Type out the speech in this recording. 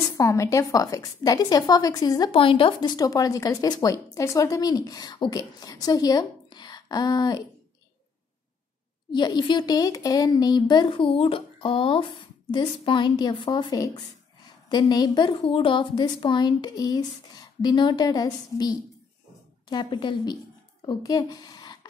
Format f of x. That is, f of x is the point of this topological space Y. That's what the meaning. Okay, so here yeah, if you take a neighborhood of this point f of x, the neighborhood of this point is denoted as V, capital V. Okay.